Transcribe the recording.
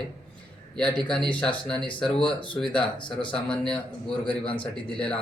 या ठिकाणी शासनाने सर्व सुविधा सर्वसामान्य गोरगरिबांसाठी दिलेल्या.